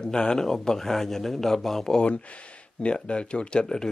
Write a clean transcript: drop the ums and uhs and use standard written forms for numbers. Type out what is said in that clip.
ណាហ្នឹង អ៊ំបង្ហាញអាហ្នឹងដល់បងប្អូនអ្នកដែលចូលចិត្ត។